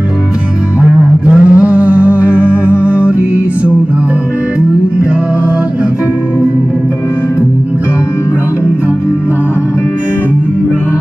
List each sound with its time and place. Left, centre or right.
1.2 s humming: centre